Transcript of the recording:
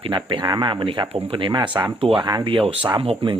พี่นัดไปหามาเมื่อนี้ครับผมเพิ่นให้มา3ตัวหางเดียว361